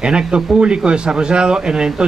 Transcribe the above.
En acto público desarrollado en el entonces